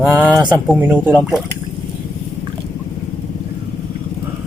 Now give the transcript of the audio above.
Mga 10 minuto lang po.